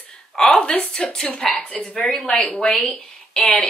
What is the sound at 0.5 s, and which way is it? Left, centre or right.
Speech, left.